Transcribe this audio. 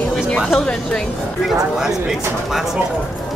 And your children's drinks. I think it's glass based, plastic.